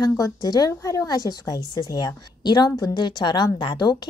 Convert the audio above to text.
한 것들을 활용하실 수가 있으세요. 이런 분들처럼 나도